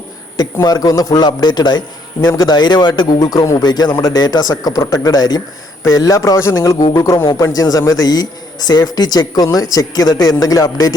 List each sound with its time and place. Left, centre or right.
0.6 s speech: left
2.2 s speech: left
3.7 s speech: left
5.8 s a man's voice: left
7.5 s a man's voice: left